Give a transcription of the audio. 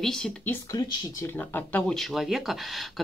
Зависит исключительно от того человека,